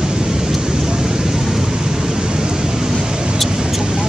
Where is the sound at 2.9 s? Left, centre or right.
Right.